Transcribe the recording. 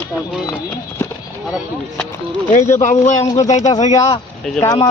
এই যে বাবু ভাই আমাকে যাইতাছে গা। এই যে। কামা।